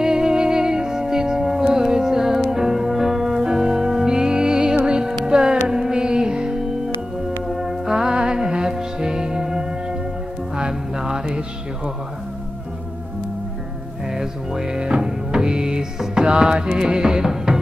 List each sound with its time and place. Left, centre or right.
0.0 s music: centre
8.1 s music: right
10.7 s music: centre
14.1 s music: centre